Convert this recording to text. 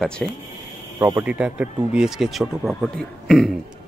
আছে। প্রপার্টিটা একটা 2 BHK ছোটো প্রপার্টি।